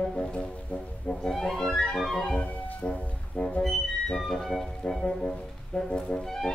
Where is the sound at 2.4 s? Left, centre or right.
Left.